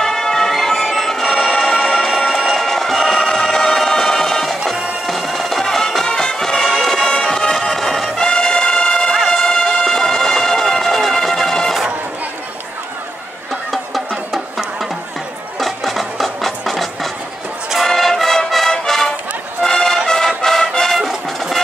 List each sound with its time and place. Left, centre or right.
0.0 s music: centre
13.7 s music: centre
15.6 s a sound: centre
17.8 s music: centre